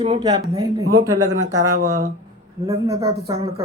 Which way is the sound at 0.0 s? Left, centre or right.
Centre.